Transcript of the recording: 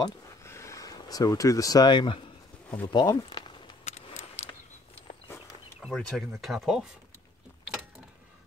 So we'll do the same on the bottom. I've already taken the cap off.